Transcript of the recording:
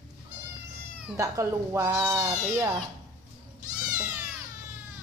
Ndak keluar ya.